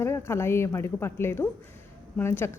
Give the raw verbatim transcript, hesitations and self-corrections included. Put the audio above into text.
కళాయి ఏం అడుగు పట్టలేదు. మనం చక్కగా.